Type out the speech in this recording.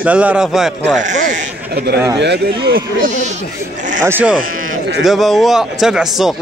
لا لا راه فايق فايق. هذا اليوم. أشوف دابا هو تابع السوق.